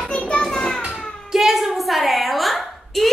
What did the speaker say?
Queijo mussarela e